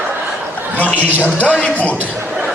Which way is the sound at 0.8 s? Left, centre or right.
Left.